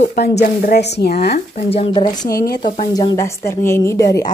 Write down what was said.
Panjang dressnya ini atau panjang dasternya ini dari